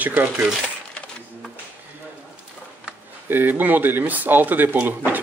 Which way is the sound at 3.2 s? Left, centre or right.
Right.